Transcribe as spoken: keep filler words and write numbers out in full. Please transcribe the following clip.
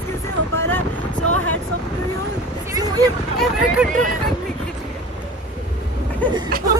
से हो पा रहा है। So hats off to you camera control करने के लिए।